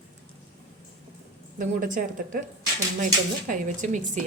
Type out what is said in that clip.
ഇതും കൂടെ ചേർത്തിട്ട് നന്നായിട്ടൊന്ന് കൈവച്ച് മിക്സ് ചെയ്യാം.